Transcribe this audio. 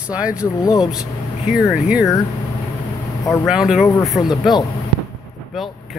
Sides of the lobes here and here are rounded over from the belt. The belt